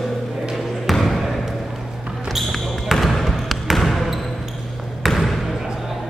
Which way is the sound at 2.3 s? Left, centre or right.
Centre.